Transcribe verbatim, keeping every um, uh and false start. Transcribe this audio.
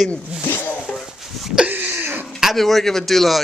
I've been working for too long.